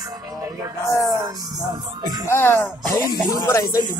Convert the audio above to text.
Ayindimi.